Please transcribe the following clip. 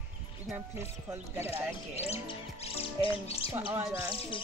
In a place called Gathage. And For our shoot.